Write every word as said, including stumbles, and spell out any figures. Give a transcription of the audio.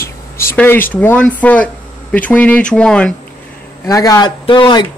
Spaced one foot between each one, and I got, they're like